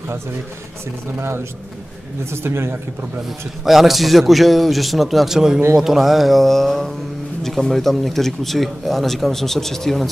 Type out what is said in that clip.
Docházeli síly, znamená, že něco jste měli nějaký problémy před A já nechci říct, jako, že se na to nějak chceme vymlouvat, to ne. Já říkám, byli tam někteří kluci, já neříkám, že jsem se přes týden.